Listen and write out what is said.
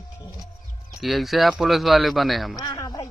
कि ऐसे आप पुलिस वाले बने हम? हाँ, हाँ भाई।